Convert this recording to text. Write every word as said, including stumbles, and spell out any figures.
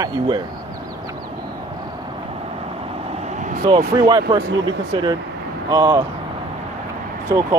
You wear. So a free white person would be considered uh, so-called.